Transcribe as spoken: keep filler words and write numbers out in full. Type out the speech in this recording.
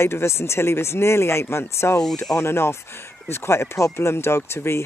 Stayed with us until he was nearly eight months old, on and off. It was quite a problem dog to rehab.